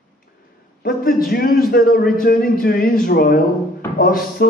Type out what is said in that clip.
But the Jews that are returning to Israel are still